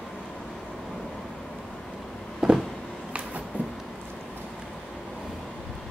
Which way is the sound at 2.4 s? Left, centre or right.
Centre.